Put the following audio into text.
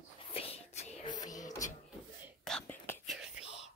Fiji, Fiji, come and get your feet.